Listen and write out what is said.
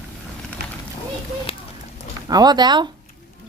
เอาว่าแต้ว.